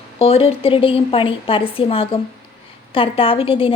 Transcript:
ഓരോരുത്തരുടെയും പണി പരസ്യമാകും. കർത്താവിന്റെ ദിനം.